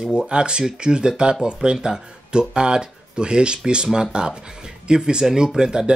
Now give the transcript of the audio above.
It will ask you choose the type of printer to add to HP SmartApp. If it's a new printer, then